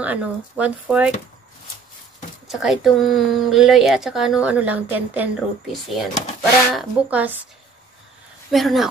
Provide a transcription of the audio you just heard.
Ano, 1/4. At saka itong loy at saka ano lang, 10-10 rupees. Yan. Para bukas, meron na.